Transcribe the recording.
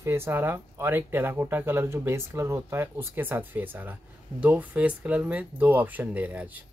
Face आ रहा और एक टेराकोटा कलर जो बेस कलर होता है उसके साथ फेस आ रहा। दो फेस कलर में दो ऑप्शन दे रहे हैं आज।